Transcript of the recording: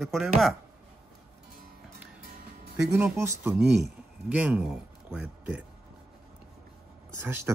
で、これはペグのポストに弦をこうやって刺した。